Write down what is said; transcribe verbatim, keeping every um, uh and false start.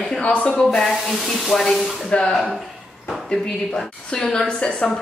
You can also go back and keep wetting the, the beauty blender. So you'll notice that some